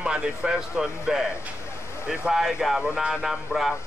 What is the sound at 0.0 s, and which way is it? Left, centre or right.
Speech, centre.